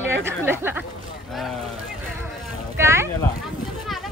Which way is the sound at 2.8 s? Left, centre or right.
Centre.